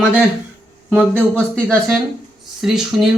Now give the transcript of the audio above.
আমাদের মধ্যে উপস্থিত আছেন শ্রী সুনীল।